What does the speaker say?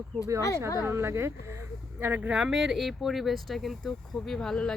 খুবই অসাধারণ লাগে। আর গ্রামের এই পরিবেশটা কিন্তু খুবই ভালো লাগে।